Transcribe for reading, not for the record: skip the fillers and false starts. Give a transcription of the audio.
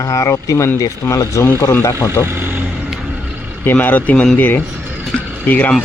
मारुती मंदिर तुम्हाला झूम करून दाखवतो. हे मारुती मंदिर आहे. ही ग्राम.